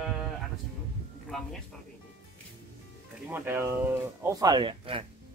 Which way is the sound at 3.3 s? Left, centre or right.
Centre.